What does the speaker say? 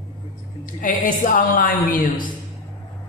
It's online videos.